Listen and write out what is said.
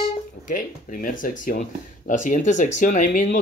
Ok, primera sección. La siguiente sección ahí mismo.